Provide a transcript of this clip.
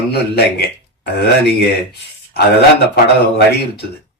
ஒன்றும் இல்லை இங்க. அதுதான் நீங்க, அதை தான் அந்த படம் வலியுறுத்துது.